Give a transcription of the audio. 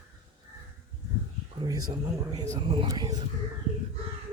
குருவே சரணம், குருவே சரணம், குருவே சரணம்.